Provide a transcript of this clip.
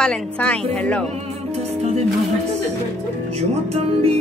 Valentine, hello. Yo también.